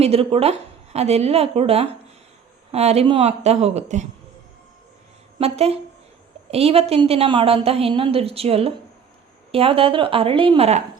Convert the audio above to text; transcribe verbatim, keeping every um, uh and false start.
ಇದ್ದರೂ ಕೂಡ ಅದೆಲ್ಲ ಕೂಡ ರಿಮೂವ್ ಆಗ್ತಾ ಹೋಗುತ್ತೆ. ಮತ್ತು ಇವತ್ತಿನ ದಿನ ಮಾಡೋಂತಹ ಇನ್ನೊಂದು ರಿಚುವಲ್ಲು, ಯಾವುದಾದ್ರೂ ಅರಳಿ ಮರ.